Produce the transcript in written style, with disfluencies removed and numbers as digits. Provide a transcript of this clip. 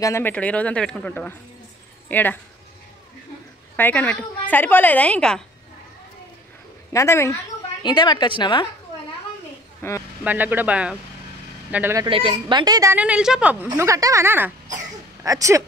గంధం పెట్టుడు ఈ రోజంతా పెట్టుకుంటుంటావా? ఏడా పైకని పెట్టు. సరిపోలేదా ఇంకా గంధం? ఇంతే పట్టుకొచ్చినావా? బండ్లకు కూడా దండలు కట్టుడు అయిపోయింది. బంటే దాన్ని నిల్చోపో, నువ్వు కట్టావా నాన్న? వచ్చి.